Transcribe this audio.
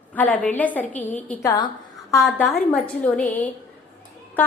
అలా వెళ్ళేసరికి ఇక ఆ దారి మధ్యలోనే.